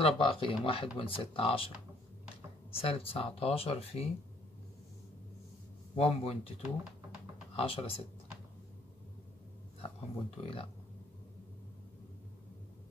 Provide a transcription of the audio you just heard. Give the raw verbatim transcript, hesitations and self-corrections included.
اضرب بقى قيم واحد point ستة عشرة سالب تسعتاشر في one point two عشرة ستة، لا one point two إيه، لا.